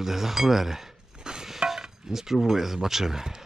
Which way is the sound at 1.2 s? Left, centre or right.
Right.